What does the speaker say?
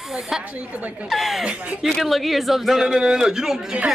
Like, actually, you could like go. You can look at yourself. No, no, no, no, no. You don't. You can't.